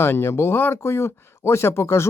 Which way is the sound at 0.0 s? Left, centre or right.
Left.